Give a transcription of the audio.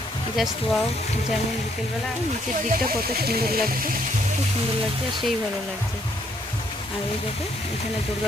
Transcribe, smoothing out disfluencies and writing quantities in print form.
Just wow, যেমন বিকেলবেলা নিচের দিকটা কত সুন্দর লাগছে, খুব সুন্দর লাগছে আর সেই ভালো লাগছে। আর ওই দেখো এখানে দুর্গা।